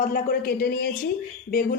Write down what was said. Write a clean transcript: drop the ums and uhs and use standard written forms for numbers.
পাতলা করে কেটে নিয়েছি। বেগুন।